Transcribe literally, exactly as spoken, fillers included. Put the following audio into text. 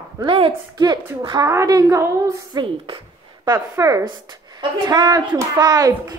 Let's get to hide and go seek. But first, Okay, time to find.